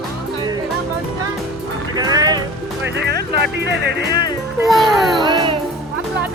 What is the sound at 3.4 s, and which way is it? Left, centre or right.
Speech, right.